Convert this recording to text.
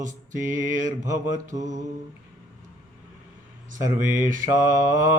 സ്വസ്തിർഭവതു. സർവേഷാം.